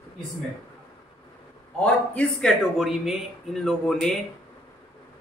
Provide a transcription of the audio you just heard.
इसमें। और इस कैटेगरी में इन लोगों ने।